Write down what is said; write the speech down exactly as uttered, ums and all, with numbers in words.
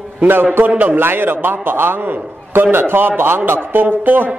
នៅគុណតម្លៃរបស់ព្រះអង្គ គុណធម៌ព្រះអង្គដ៏ខ្ពង់ខ្ពស់។